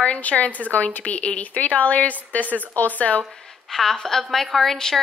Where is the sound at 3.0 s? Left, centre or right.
Left.